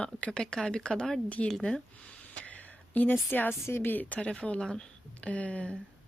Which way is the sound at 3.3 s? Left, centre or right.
Left.